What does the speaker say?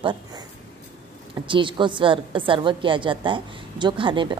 पर चीज़ को सर्व किया जाता है जो खाने में।